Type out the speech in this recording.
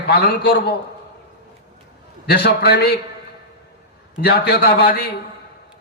পালন করব। দেশপ্রেমিক, জাতীয়তাবাদী।